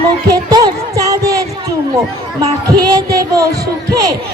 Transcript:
মুখে তোর চাঁদের চুমো মাখিয়ে দেব সুখে।